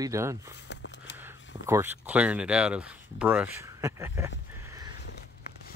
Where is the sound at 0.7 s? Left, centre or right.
Left.